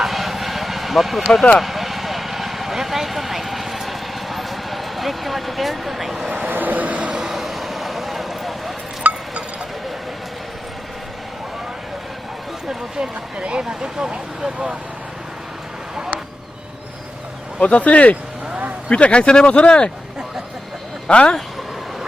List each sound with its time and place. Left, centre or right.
0.0 s vehicle: centre
6.5 s vehicle: right
7.3 s vehicle: centre
9.0 s music: right
13.4 s speech: right
17.6 s speech: left
21.1 s speech: left